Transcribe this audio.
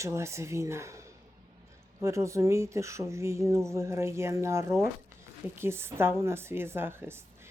Почалася війна. Ви розумієте, що війну виграє народ, який став на свій захист.